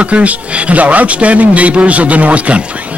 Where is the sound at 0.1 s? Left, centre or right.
Right.